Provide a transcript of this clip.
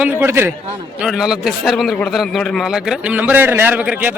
ಬಂದ್ರೆ ಕೊಡ್ತೀರಿ? ನೋಡಿ, 45,000 ಬಂದ್ರೆ ಕೊಡ್ತಾರಂತ ನೋಡ್ರಿ ಮಾಲಕ್ರ. ನಿಮ್ಮ ನಂಬರ್ ಹೇಳ್ರಿ, ಯಾರು ಬೇಕಾದ್ರೆ ಕೇಳ್ತಾರೆ.